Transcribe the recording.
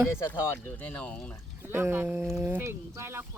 ได้สะท้อนอยู่ในหนองนะ เออ เป่งไปแล้ว